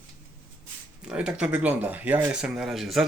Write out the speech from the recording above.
No i tak to wygląda. Ja jestem na razie zadowolony.